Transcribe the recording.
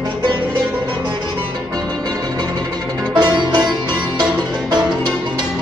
(no speech)